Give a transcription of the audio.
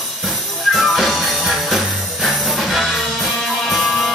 (no speech)